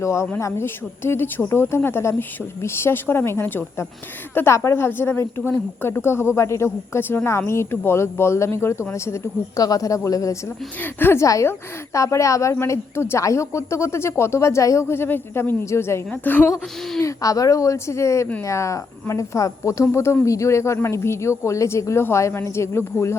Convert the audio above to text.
মানে আমি যদি সত্যি যদি ছোটো হতাম না, তাহলে আমি বিশ্বাস করে আমি এখানে চড়তাম। তো তারপরে ভাবছিলাম একটুখানি হুক্কা টুক্কা খাবো, বাট এটা হুক্কা ছিল না, আমি একটু বলদামি করে তোমাদের সাথে একটু হুক্কা কথাটা বলে ফেলেছিলাম। তো যাই হোক, তারপরে আবার মানে তো যাই হোক করতে করতে যে কতবার যাই হোক হয়ে যাবে এটা আমি নিজেও জানি না। তো আবারও বলছি যে মানে প্রথম প্রথম ভিডিও রেকর্ড মানে ভিডিও করলে যেগুলো হয়, মানে যেগুলো ভুল।